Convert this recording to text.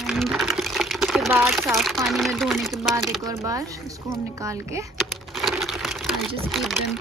उसके बाद साफ पानी में धोने के बाद एक और बार इसको हम निकाल के just keep them.